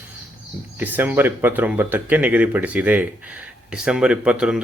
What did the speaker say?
December 29ಕ್ಕೆ ನಿಗದಿಪಡಿಸಿದೆ. December 21.